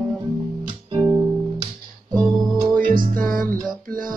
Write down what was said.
Hoy está en la plaza.